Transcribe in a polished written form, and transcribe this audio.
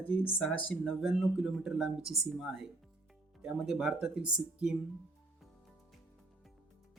699 kilometre लांबीची सीमा आहे. त्यामध्ये भारतातील सिक्कीम.